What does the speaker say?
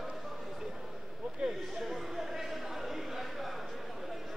Ok.